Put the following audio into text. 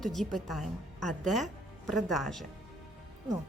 Тоді питаємо, а де продажі? Ну,